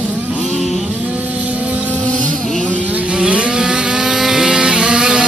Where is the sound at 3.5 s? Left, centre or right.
Right.